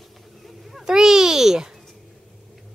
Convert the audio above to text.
3.